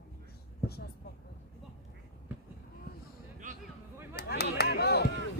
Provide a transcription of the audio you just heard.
Bravo!